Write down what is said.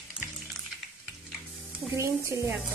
Green chilli.